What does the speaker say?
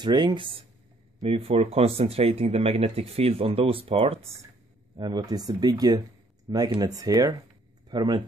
Rings, maybe for concentrating the magnetic field on those parts. And what is the big magnets here, permanent.